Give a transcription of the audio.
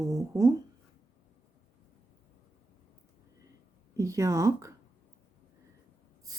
Того, як.